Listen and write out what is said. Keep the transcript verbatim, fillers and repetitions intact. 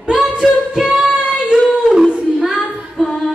But you can't use my phone.